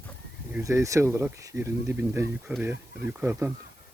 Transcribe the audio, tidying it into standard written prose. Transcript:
Yüzeysel olarak yerin dibinden yukarıya ya da yukarıdan.